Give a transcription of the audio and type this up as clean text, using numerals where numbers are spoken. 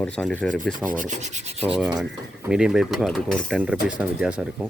ஒரு 75 ருபீஸ் தான் வரும். ஸோ மீடியம் பைப்புக்கும் அதுக்கும் ஒரு 10 ருபீஸ் தான் வித்தியாசம் இருக்கும்.